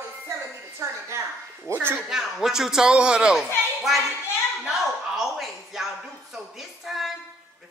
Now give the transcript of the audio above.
Telling me to turn it down. What you told her though? Why you? No, always y'all do. So this time.